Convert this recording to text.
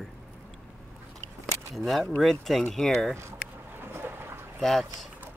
And that red thing here, that's